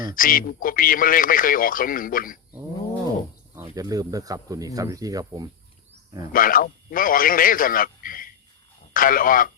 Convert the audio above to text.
40 กว่าปีมันเลขไม่เคยออก21บน โอ้เอาจะลืมเด้อครับตัวนี้ครับพี่ครับผม บาดเอามาออกยังไงท่านน่ะคันออก